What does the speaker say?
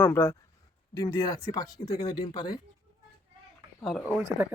আমরা ডিম দিয়ে রাখছি, পাখি কিন্তু এখানে ডিম পারে। আর ওই যে দেখেন।